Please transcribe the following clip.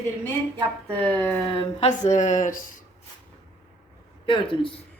Yaptım. Hazır. Gördünüz.